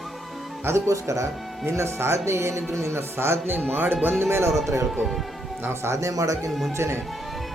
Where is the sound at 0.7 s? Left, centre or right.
Right.